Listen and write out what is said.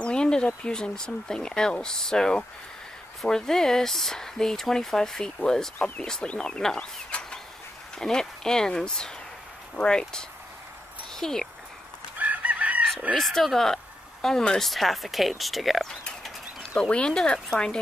We ended up using something else, so for this, the 25 feet was obviously not enough. And it ends right here. So we still got almost half a cage to go. But we ended up finding